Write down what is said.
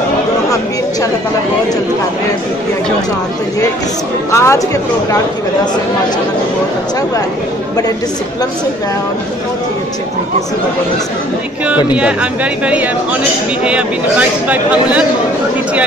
तो हम भी इंशाअल्लाह ताला बहुत जल्द कर रहे हैं पीटीआई को ज्वाइन। तो ये इस आज के प्रोग्राम की वजह से माशाअल्लाह बहुत अच्छा हुआ है, बड़े डिसिप्लिन से हुआ है और बहुत ही अच्छे तरीके से लोगों ने इसको। Yeah, I'm very, very honoured to be here. I've been invited by Pamela, PTI.